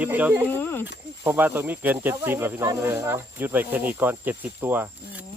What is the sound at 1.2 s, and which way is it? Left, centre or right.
Speech, centre.